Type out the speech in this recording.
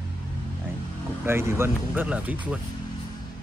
Đấy, cục đây thì vân cũng rất là vip luôn.